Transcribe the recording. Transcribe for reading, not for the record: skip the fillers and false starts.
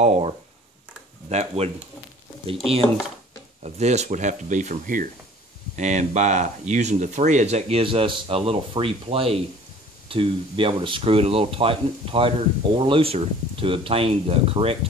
That would, the end of this would have to be from here. And by using the threads, that gives us a little free play to be able to screw it a little tighter or looser to obtain the correct.